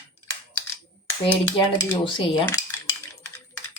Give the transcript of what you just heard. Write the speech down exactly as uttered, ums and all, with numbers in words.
പേടിക്കാണ്ട് ഇത് യൂസ് ചെയ്യാം.